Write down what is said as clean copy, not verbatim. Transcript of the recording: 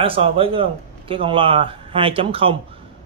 So với cái con loa 2.0.